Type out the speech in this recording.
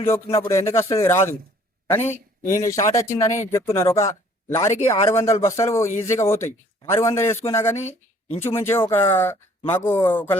జోకుతున్నప్పుడు ఎందుకు వస్తుంది? రాదు. కానీ నేను షార్ట్ వచ్చిందని చెప్తున్నారు. ఒక లారీకి 600 బస్తాలు ఈజీగా పోతాయి. 600 వేసుకున్నా కానీ ఇంచుమించు ఒక మాకు ఒక